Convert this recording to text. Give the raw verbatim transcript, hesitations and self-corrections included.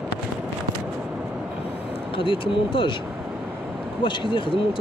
قضية المونتاج، واش كيخدم.